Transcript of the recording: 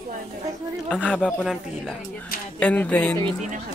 Ang haba po ng pila. And then,